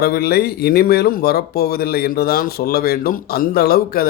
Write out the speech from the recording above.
வரவில்லை, இனிமேலும் வரப்போவதில்லை என்றுதான் சொல்ல வேண்டும். அந்த அளவுக்கு அது.